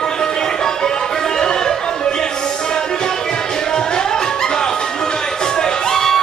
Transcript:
Yes. Live from United States.